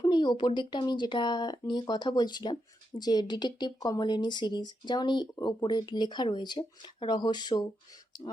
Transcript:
এই ওপর দিকটা আমি যেটা নিয়ে কথা বলছিলাম যে ডিটেকটিভ কমলিনী সিরিজ, যেমন এই ওপরে লেখা রয়েছে রহস্য।